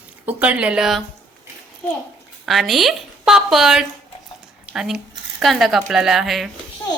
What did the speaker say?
उकडलेलं आणि पापड आणि कांदा कापलेला आहे.